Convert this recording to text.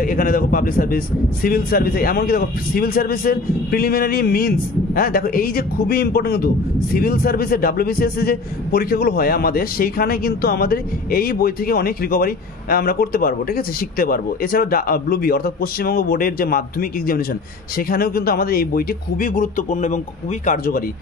এখানে দেখো public service, civil সার্ভিসে, এমনকি দেখো সিভিল সার্ভিসের প্রিলিমিনারি মিনস, হ্যাঁ দেখো এই যে খুবই ইম্পর্টেন্ট কিন্তু সিভিল সার্ভিসের WBCS যে পরীক্ষাগুলো হয় আমাদের, সেইখানে কিন্তু আমাদের এই বই থেকে অনেক রিকভারি আমরা করতে পারবো, ঠিক আছে, শিখতে পারবো। এছাড়াও WB অর্থাৎ পশ্চিমবঙ্গ বোর্ডের যে মাধ্যমিক এক্সামিনেশন, সেখানেও কিন্তু আমাদের এই বইটি খুবই গুরুত্বপূর্ণ এবং খুবই কার্যকারী।